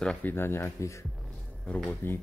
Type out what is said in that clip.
Trafiť na nejakých robotníkov.